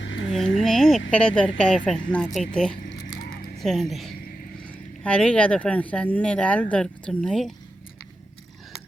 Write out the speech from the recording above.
ఇవన్నీ ఇక్కడే దొరికాయి ఫ్రెండ్స్ నాకైతే. చూడండి, అడవి కదా ఫ్రెండ్స్, అన్ని రాళ్ళు దొరుకుతున్నాయి.